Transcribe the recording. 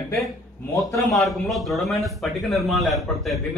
అంటే మూత్ర మార్గంలో దృఢమైన స్ఫటిక నిర్మాణాలు ఏర్పడతాయి. దీన్ని